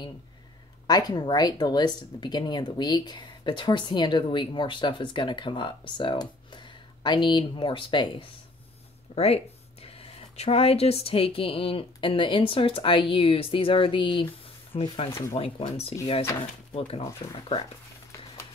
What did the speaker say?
I can write the list at the beginning of the week, but towards the end of the week, more stuff is going to come up. So I need more space, right? Try just taking, and the inserts I use, these are the, let me find some blank ones so you guys aren't looking all through my crap.